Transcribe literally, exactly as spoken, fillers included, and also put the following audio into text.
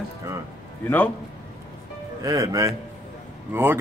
Uh, You know? Yeah, man. Lord.